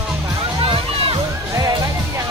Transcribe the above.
Đây, lấy cái.